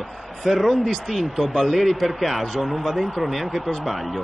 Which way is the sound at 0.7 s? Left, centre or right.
Centre.